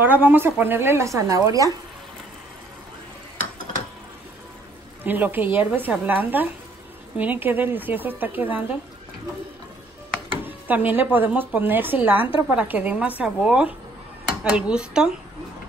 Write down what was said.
Ahora vamos a ponerle la zanahoria. En lo que hierve se ablanda. Miren qué delicioso está quedando. También le podemos poner cilantro para que dé más sabor al gusto.